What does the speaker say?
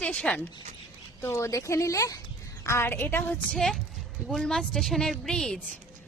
Station, তো দেখে নিলে। আর এটা হচ্ছে গুলমা স্টেশনের ব্রিজ।